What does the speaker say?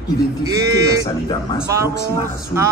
Identifique la salida más próxima a su